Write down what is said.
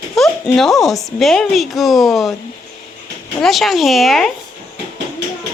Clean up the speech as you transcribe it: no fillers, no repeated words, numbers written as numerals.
Oop, nose. Very good. Wala siyang hair?